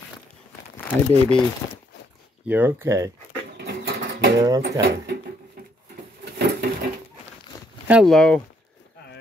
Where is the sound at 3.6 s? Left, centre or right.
Right.